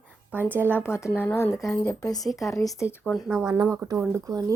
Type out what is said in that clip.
పని చేయలేకపోతున్నాను. అందుకని చెప్పేసి కర్రీస్ తెచ్చుకుంటున్నాం, అన్నం ఒకటి వండుకొని.